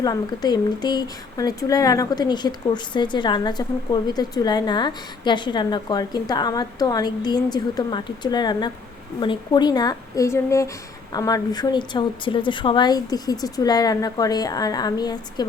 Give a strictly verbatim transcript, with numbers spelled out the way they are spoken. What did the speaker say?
আমাকে তো এমনিতেই মানে চুলায় রান্না করতে নিষেধ করছে যে রান্না যখন করবি তো চুলায় না, গ্যাসে রান্না কর। কিন্তু আমার তো অনেক দিন যেহেতু মাটির চুলায় রান্না মানে করি না, এই জন্যে আমার ভীষণ ইচ্ছা হচ্ছিলো যে সবাই দেখি যে চুলায় রান্না করে, আর আমি আজকে।